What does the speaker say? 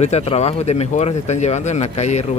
Ahorita trabajos de mejora se están llevando en la calle Rubén.